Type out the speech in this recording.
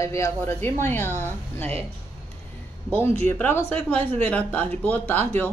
Vai ver agora de manhã, né? Bom dia pra você que vai se ver à tarde, boa tarde, ó.